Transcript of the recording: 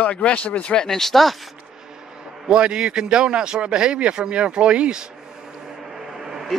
Aggressive and threatening staff. Why do you condone that sort of behaviour from your employees?